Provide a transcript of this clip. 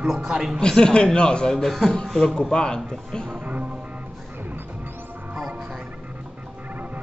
Bloccare in una stanza. No, sarebbe preoccupante. Ok.